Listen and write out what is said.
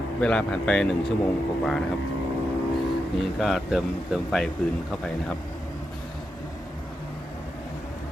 เวลาผ่านไป1 ชั่วโมงกว่าๆนะครับ นี่ก็เติมไฟฟืนเข้าไปนะครับ